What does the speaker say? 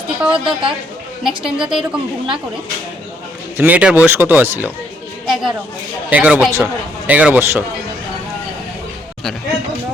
পাওয়ার দরকার, next time যাতে এরকম ভুল না করে। মেয়েটার বয়স কত আছিল? 11। 11 বছর, 11 বছর। আপনারা?